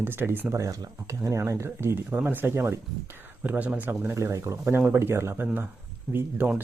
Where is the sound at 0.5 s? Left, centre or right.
Right.